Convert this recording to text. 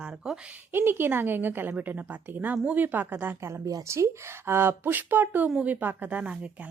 இருக்கும். இன்றைக்கி நாங்கள் எங்கே கிளம்பிட்டோன்னு பார்த்தீங்கன்னா, மூவி பார்க்க தான் கிளம்பியாச்சு. புஷ்பா 2 மூவி பார்க்க தான் நாங்கள்.